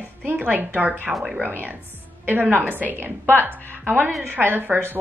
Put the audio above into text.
I think like dark cowboy romance, if I'm not mistaken. But I wanted to try the first